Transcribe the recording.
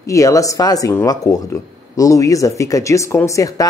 E elas fazem um acordo. Luísa fica desconcertada.